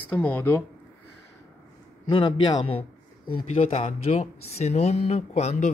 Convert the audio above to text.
Questo modo non abbiamo un pilotaggio se non quando